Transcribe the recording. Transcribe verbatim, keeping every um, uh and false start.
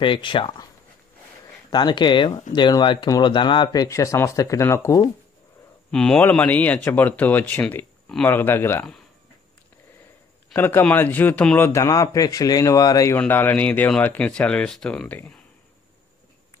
అపేక్ష. దానికే దేవుని వాక్యంలో ధనాపేక్ష సమస్త కీడునకు మూలమని ఎంచబడుతూ వచ్చింది మరొక దగ్గర. కనుక మన జీవితంలో ధనాపేక్ష లేని వారై ఉండాలని దేవుని వాక్యం సెలవిస్తూ ఉంది.